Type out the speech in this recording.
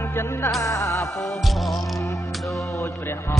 ចិន្តាពោផងដូចព្រះ។